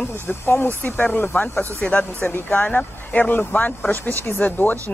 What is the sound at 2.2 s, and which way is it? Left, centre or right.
Speech, left.